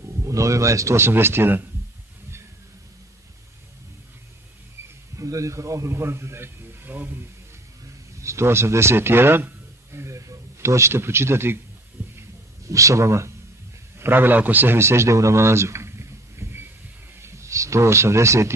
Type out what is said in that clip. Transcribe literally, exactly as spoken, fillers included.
U novima je sto osamdeset jedan. sto osamdeset jedan. To ćete pročitati u sobama. Pravila oko sehvi sežde u namazu. sto osamdeset.